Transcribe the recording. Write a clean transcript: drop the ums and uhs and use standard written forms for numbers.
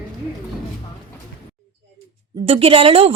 దుగ్గిరాలలో.